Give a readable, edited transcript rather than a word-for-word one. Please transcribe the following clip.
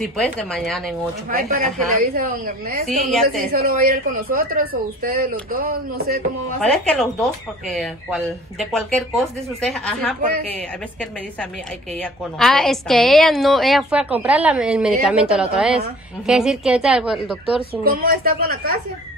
Sí, pues de mañana en 8. pues, Ajá, para que le avise a don Ernesto. no Sí, ya sé si solo va a ir él con nosotros o ustedes los dos, no sé cómo va a ser. Parece que los dos, porque de cualquier cosa, dice usted, ajá, sí, pues. Porque a veces que él me dice a mí, hay que ir a conocer. Ah, es que ella no, ella fue a comprar el medicamento la otra vez. Quiere decir que ahorita el doctor... Sí. ¿Cómo está con Acacia?